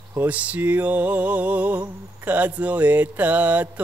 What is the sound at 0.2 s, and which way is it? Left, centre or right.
Mantra, centre.